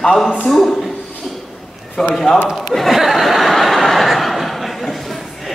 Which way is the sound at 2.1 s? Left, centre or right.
Centre.